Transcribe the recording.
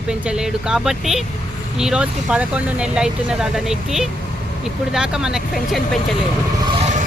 పెంచలేడు కాబట్టి ఈ రోజుకి 11 నెలలు అవుతున్నది అతను ఎక్కి, ఇప్పుడు దాకా మనకు పెన్షన్ పెంచలేడు.